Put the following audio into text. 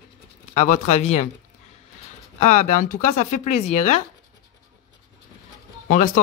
À votre avis, hein? Ah, ben en tout cas, ça fait plaisir, hein? On reste.